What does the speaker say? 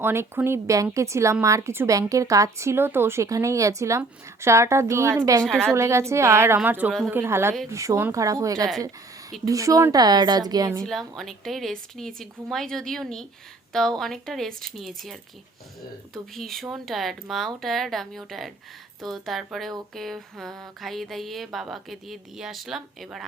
অনেকক্ষণই ব্যাংকে ছিলাম, মার কিছু ব্যাংকের কাজ ছিল, তো সেখানেই গেছিলাম। সারাটা দিন ব্যাংকে চলে গেছে, আর আমার চোখ মুখের হালাত ভীষণ খারাপ হয়ে গেছে, ভীষণ টায়ার্ড আজকে আমি। অনেকটাই রেস্ট নিয়েছি, ঘুমাই যদিও নি, তাও অনেকটা রেস্ট নিয়েছি আর কি। তো ভীষণ টায়ার্ড, মাও টায়ার্ড, আমিও টায়ার্ড। তো তারপরে ওকে খাইয়ে দাইয়ে বাবাকে দিয়ে দিয়ে আসলাম। এবার।